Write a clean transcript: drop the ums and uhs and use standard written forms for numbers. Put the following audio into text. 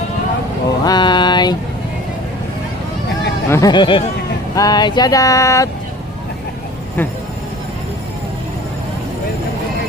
Oh, hi. Hi, shout out.